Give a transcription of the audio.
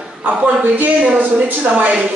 അപ്പോൾ വിജയം നിങ്ങൾ സുനിശ്ചിതമായിരിക്കും.